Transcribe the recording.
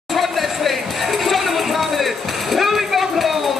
Leslie, Jonathan Here we go, come on.